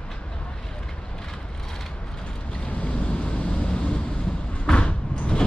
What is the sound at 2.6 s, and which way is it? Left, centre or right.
Waves, left.